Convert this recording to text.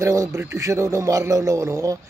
ಒಂದು ಬ್ರಿಟಿಷರು ಮಾರ್ಲವ್ನವನು.